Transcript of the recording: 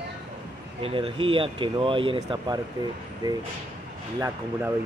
Energía que no hay en esta parte de la Comuna 20.